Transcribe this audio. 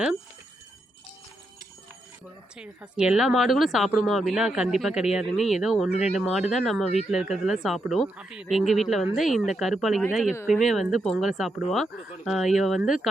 எல்லா மாடுகளும் சாப்பிடுமா அப்படின்னா கண்டிப்பாக கிடையாதுங்க. ஏதோ 1-2 மாடு தான் நம்ம வீட்டில் இருக்கிறதுல சாப்பிடும். எங்கள் வீட்டில் வந்து இந்த கருப்பழகி தான் எப்பயுமே வந்து பொங்கல் சாப்பிடுவாள். இவ வந்து.